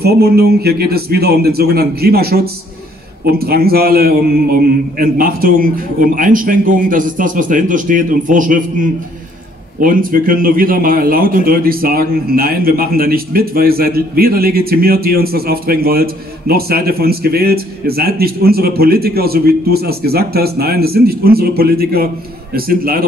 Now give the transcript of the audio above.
Bevormundung. Hier geht es wieder um den sogenannten Klimaschutz, um Drangsale, um Entmachtung, um Einschränkungen. Das ist das, was dahinter steht, um Vorschriften. Und wir können nur wieder mal laut und deutlich sagen, nein, wir machen da nicht mit, weil ihr seid weder legitimiert, die ihr uns das aufdrängen wollt, noch seid ihr von uns gewählt. Ihr seid nicht unsere Politiker, so wie du es erst gesagt hast. Nein, das sind nicht unsere Politiker. Es sind leider